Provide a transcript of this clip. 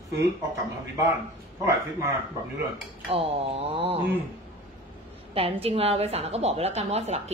ซื้อเอากลับมาทำที่บ้าน เท่าไหร่คิดมาแบบนี้เลย อ๋อ อืม แต่จริงๆเราไปสั่งเราก็บอกไปแล้วกันว่าสลับ